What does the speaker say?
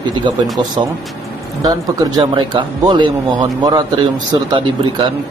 3.0 dan pekerja mereka boleh memohon moratorium serta diberikan.